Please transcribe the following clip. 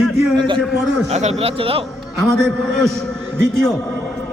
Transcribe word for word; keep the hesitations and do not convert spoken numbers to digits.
দ্বিতীয় হয়েছে পরশ। আমাদের পরশ দ্বিতীয়।